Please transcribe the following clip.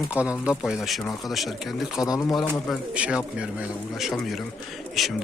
Kanalında paylaşıyorum arkadaşlar. Kendi kanalım var ama ben şey yapmıyorum, öyle uğraşamıyorum. İşim.